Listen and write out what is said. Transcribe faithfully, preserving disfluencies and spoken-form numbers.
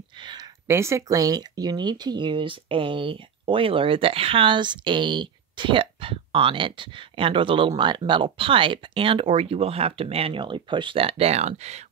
Basically, you need to use a oiler that has a tip on it and or the little metal pipe, and or you will have to manually push that down.